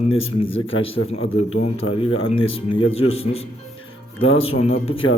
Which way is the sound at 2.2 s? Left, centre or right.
Left.